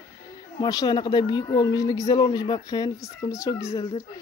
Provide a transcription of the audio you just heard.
Maşallah ne kadar büyük olmuş, ne güzel olmuş bakın. Fıstığımız çok güzeldir.